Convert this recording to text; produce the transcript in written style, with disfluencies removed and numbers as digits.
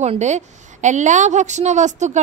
കൊണ്ട് എല്ലാ ഭക്ഷണ വസ്തുക്കളും.